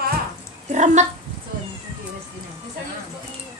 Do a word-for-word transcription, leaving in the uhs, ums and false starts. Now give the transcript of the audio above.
Diremet.